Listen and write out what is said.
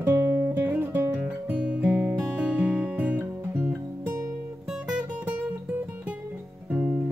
(no speech)